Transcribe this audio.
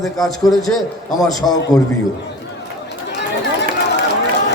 কাজ করেছে, আমার সহকর্মীও।